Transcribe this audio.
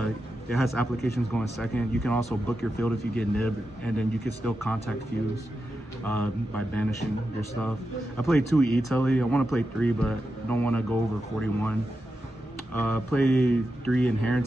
It has applications going second. You can also book your field if you get nibbed, and then you can still contact fuse by banishing your stuff. I played 2 E-Telly. I want to play 3, but I don't want to go over 41. Play 3 Inheritance.